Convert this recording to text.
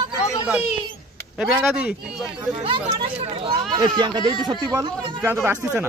এই প্রিয়াঙ্কা দি, এই প্রিয়াঙ্কা দি একটু সত্যি বল, প্রিয়াঙ্কা তো আসতেছে না।